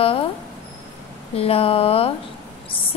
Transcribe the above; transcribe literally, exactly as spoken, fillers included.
L.